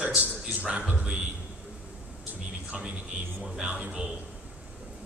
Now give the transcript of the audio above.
Context is rapidly, to me, becoming a more valuable.